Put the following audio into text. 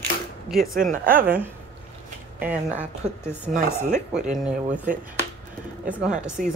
Gets in the oven and I put this nice liquid in there with it, it's gonna have to season.